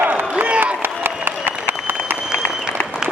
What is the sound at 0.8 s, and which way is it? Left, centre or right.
Applause, right.